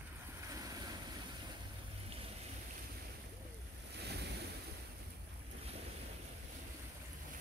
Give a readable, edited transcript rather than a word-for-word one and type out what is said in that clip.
(no speech)